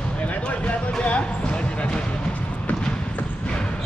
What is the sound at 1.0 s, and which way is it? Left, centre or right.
Basketball bounce, left.